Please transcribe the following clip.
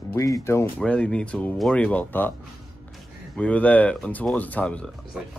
We don't really need to worry about that. We were there until, what was the time, was it? It's like